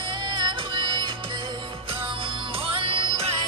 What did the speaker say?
We become one.